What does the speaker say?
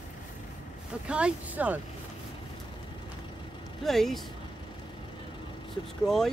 Okay, so please subscribe.